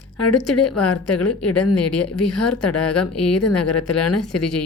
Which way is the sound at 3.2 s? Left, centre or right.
Left.